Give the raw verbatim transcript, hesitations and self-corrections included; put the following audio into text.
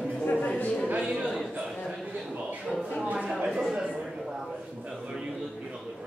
How do you know these guys? How did you get involved? Oh, I know. Pretty well. Uh, or you live, you don't live